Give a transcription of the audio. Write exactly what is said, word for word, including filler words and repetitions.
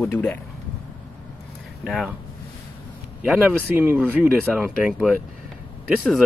We'll do that. Now, y'all never see me review this, I don't think, but this is a